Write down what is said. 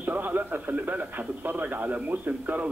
بصراحة لا، خلي بالك هتتفرج على موسم كروي.